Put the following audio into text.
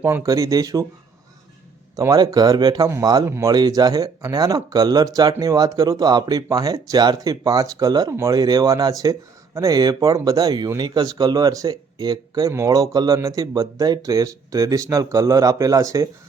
પણ કરી દઈશું. તમારે ઘર બેઠા માલ મળી જાહે. અને આના કલર ચાર્ટની વાત કરું તો આપણી પાસે 4થી 5 કલર મળી રહેવાના છે અને એ પણ બધા યુનિક જ કલર છે. એક કંઈ મોળો કલર નથી, બધાય ટ્રેડિશનલ કલર આપેલા છે.